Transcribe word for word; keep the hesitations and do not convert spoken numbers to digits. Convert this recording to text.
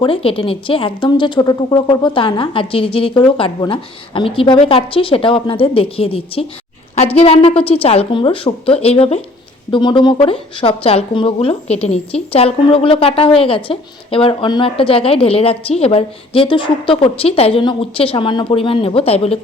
করে কেটে নিচ্ছি। একদম যে ছোট টুকরো করব তা না, আর জিরিজিরি করেও কাটবো না। আমি কিভাবে কাটছি সেটাও আপনাদের দেখিয়ে দিচ্ছি। আজকে রান্না করছি চাল কুমড়োর শুক্তো। এইভাবে ডুমো ডুমো করে সব চাল কুমড়োগুলো কেটে নিচ্ছি। চাল কুমড়োগুলো কাটা হয়ে গেছে, এবার অন্য একটা জায়গায় ঢেলে রাখছি। এবার যেহেতু শুক্তো করছি তাই জন্য উচ্ছে সামান্য পরিমাণ নেব, তাই বলে।